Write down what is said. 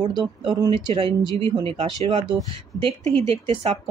दो और उन्हें चिरंजीवी होने का आशीर्वाद दो। देखते ही देखते सांप।